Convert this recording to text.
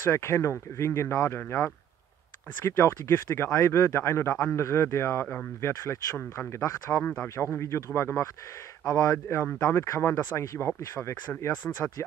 Zur Erkennung wegen den Nadeln, ja. Es gibt ja auch die giftige Eibe, der ein oder andere, der wird vielleicht schon dran gedacht haben, da habe ich auch ein Video drüber gemacht, aber damit kann man das eigentlich überhaupt nicht verwechseln. Erstens hat die